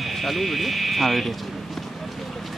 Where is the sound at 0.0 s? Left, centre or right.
Centre.